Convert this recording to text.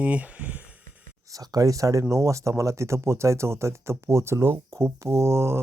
सकाळी 9:30 वाजता मला तिथं पोचायचं होतं. तिथं पोचलो. खूप.